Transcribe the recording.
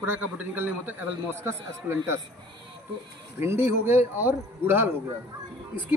ओकरा का botanical name होता है एबेलमोस्कस एस्कुलेंटस। तो भिंडी हो गए और गुड़हल हो गया, इसकी।